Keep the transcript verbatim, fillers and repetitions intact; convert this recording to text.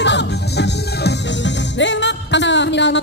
네, 음악 감사합니다. 음악.